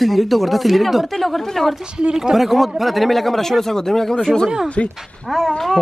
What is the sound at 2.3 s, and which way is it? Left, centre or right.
A man's voice, centre.